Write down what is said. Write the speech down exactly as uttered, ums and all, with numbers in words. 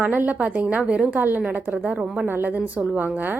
மணலில் பார்த்தீங்கன்னா வெறும் காலில் நடக்கிறதா ரொம்ப நல்லதுன்னு சொல்லுவாங்க.